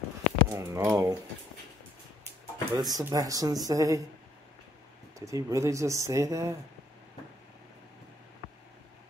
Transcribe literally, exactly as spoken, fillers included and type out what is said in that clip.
Oh no. What did Sebastian say? Did he really just say that?